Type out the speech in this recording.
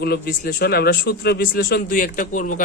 বিশ্লেষণ। আমরা সূত্র বিশ্লেষণ দুই একটা করব।